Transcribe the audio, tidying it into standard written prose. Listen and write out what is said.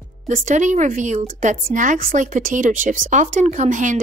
The study revealed that snacks like potato chips often come hand